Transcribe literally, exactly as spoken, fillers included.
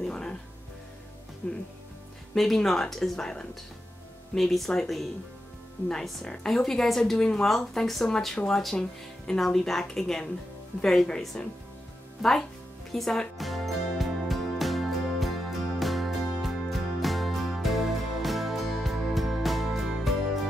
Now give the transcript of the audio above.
Wanna... Hmm. Maybe not as violent. Maybe slightly nicer. I hope you guys are doing well. Thanks so much for watching, and I'll be back again very, very soon. Bye! Peace out!